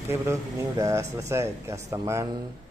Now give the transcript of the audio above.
Oke bro, ini udah selesai customan.